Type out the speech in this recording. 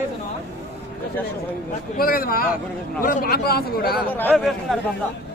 কোথায় গেছে মা? ওরা বাবা আছে গোড়া।